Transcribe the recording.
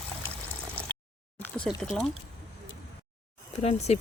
உப்பு சேர்த்துக்கலாம். ஃப்ரெண்ட்ஸ்.